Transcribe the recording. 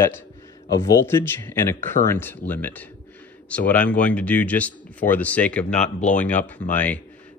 A voltage and a current limit. So what I'm going to do, just for the sake of not blowing up my